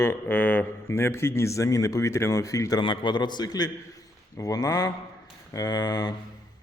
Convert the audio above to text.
Необхідність заміни повітряного фільтра на квадроциклі, вона.